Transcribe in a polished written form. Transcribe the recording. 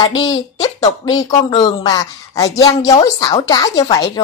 Tiếp tục đi con đường mà gian dối xảo trá như vậy.